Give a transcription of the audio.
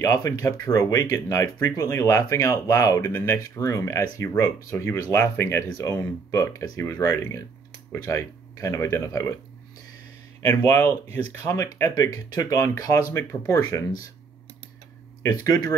Often kept her awake at night, frequently laughing out loud in the next room as he wrote. So he was laughing at his own book as he was writing it, which I kind of identify with. And while his comic epic took on cosmic proportions, it's good to